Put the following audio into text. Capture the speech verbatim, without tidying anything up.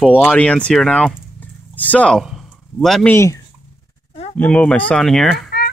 Full audience here now. So let me, let me move my son here.